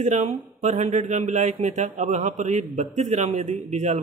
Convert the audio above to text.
ग्राम पर 100 ग्राम विलायक में था, अब यहाँ पर ये 32 ग्राम यदि डिजॉल्व।